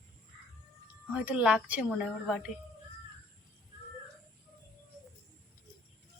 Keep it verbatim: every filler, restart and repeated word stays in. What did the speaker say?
হয়তো লাগছে মনে হয় ওর বাটে।